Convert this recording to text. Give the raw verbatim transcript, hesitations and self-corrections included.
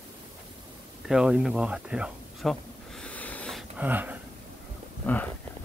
되어 있는 것 같아요. 그래서 아, 아.